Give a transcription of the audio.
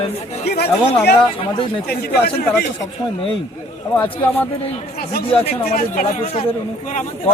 এবং আমরা আমাদের নেতৃত্ব আছেন, তারা তো সবসময় নেই। এবং আজকে আমাদের এই দিদি আছেন, আমাদের জেলা পরিষদের উনি।